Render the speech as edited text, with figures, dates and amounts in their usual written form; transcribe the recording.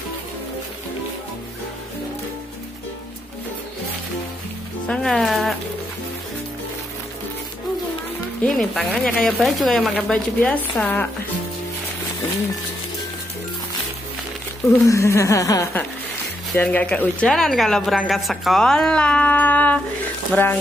Bisa nggak? Ini tangannya kayak baju, kayak pakai baju biasa. Biar nggak kehujanan kalau berangkat sekolah.